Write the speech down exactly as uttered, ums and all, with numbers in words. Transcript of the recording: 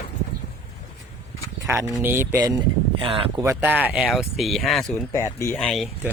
คันนี้เป็น คูโบต้า แอล สี่ห้าศูนย์แปด ดี ไอ ตัว